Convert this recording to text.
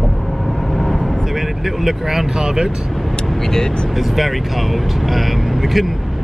So we had a little look around Harvard. We did. It was very cold. We couldn't.